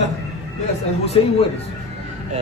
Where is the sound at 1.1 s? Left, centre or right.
Left.